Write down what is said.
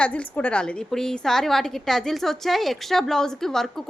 Tassels కూడా రాలేదు. ఇప్పుడు ఈసారి వాటికి టజిల్స్ వచ్చాయి, ఎక్స్ట్రా బ్లౌజ్కి వర్క్.